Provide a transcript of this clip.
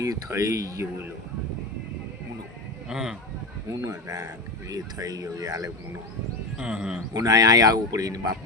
થઈ ગયું ઓલો ઊનો. ઊનો એ થઈ ગયો, એ હાલે ઊનો. ઊના અહીંયા આવવું પડે એને બાપ.